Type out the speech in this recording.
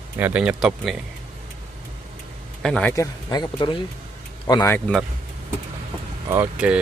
Ini ada yang nyetop nih. Naik ya? Naik apa turun sih? Oh, naik bener. Oke.